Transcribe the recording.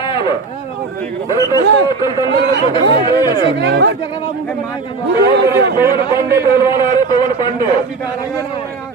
मेरे दोस्तों कल दंगल में पवन पांडे पहलवान आ रहे, पवन पांडे।